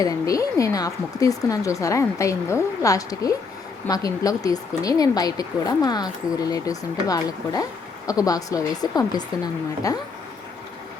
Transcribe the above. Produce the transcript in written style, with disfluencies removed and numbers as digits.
లేదండి, నేను హాఫ్ ముక్క తీసుకున్నాను చూసారా ఎంత అయిందో. లాస్ట్కి మాకు ఇంట్లోకి తీసుకుని నేను బయటకు కూడా మాకు రిలేటివ్స్ ఉంటే వాళ్ళకి కూడా ఒక బాక్స్లో వేసి పంపిస్తున్నాను అనమాట.